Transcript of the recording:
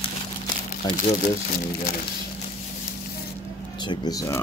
I grilled this one, you guys. Check this out.